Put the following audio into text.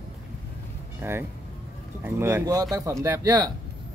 Đấy. Anh Mười. Có tác phẩm đẹp nhá.